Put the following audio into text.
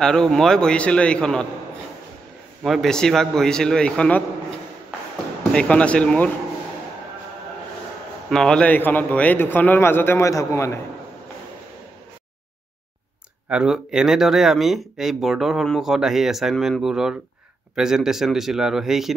আৰু মই বহিছিলোঁ এইখনত, মই বেছিভাগ বহিছিলোঁ এইখনত। এইখন আছিল মোৰ, নহ'লে এইখনত বহে। এই দুখনৰ মাজতে মই থাকোঁ মানে। আৰু এনেদৰে আমি এই বৰ্ডৰ সন্মুখত আহি এছাইনমেণ্টবোৰৰ প্ৰেজেণ্টেশ্যন দিছিলোঁ আৰু সেইখিনি।